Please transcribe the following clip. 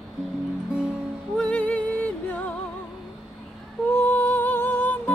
为了我。